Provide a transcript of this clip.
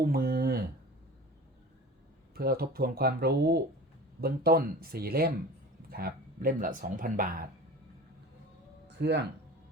มือ เพื่อทบทวนความรู้เบื้องต้น 4 เล่มครับ เล่มละ 2,000 บาท เครื่อง